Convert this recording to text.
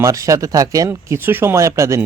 আমার সাথে থাকেন, কিছু সময় আপনাদের।